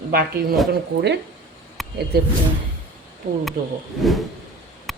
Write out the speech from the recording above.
বাটির মতন করে এতে পুর দেবো।